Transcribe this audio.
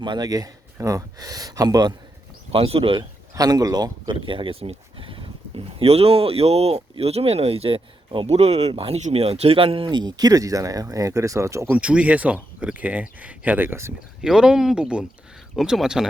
만약에 한번 관수를 하는 걸로 그렇게 하겠습니다. 요즘에는 이제 물을 많이 주면 절간이 길어지잖아요. 예, 그래서 조금 주의해서 그렇게 해야 될 것 같습니다. 이런 부분 엄청 많잖아요.